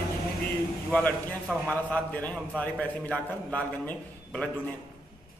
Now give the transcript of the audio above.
जितने भी युवा लड़के हैं सब हमारा साथ दे रहे हैं। हम सारे पैसे मिलाकर लालगंज में ब्लड डोनेट।